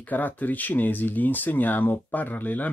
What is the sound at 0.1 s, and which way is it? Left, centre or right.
Speech, left.